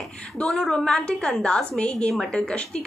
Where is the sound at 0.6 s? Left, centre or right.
Centre.